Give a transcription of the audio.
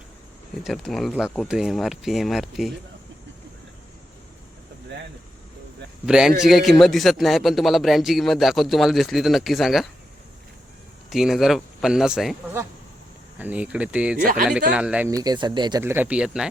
याच्यावर तुम्हाला दाखवतो MRP. MRP ब्रँडची काही किंमत दिसत नाही, पण तुम्हाला ब्रँडची किंमत दाखवतो. तुम्हाला दिसली तर नक्की सांगा. 3050 आहे. आणि इकडे ते चकना बिकना आणलाय. मी काही सध्या याच्यातलं काही पियत नाही.